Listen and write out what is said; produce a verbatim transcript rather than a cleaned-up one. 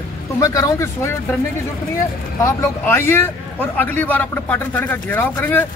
तो मैं कह रहा हूँ कि सोए और डरने की जरूरत नहीं है, आप लोग आइए और अगली बार अपने पाटन थाने का घेराव करेंगे।